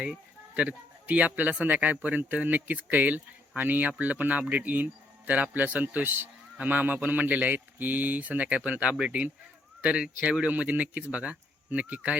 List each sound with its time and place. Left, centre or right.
0.5 s speech: centre